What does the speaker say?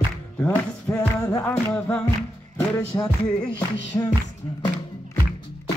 Du hattest Pferde an der Wand, für dich hatte ich die schönsten.